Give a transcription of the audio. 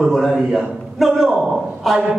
Huevonería. No, no, al